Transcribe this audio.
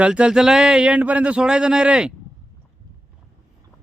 चल चल चल, एंड पर्यंत सोडायचं नाही रे.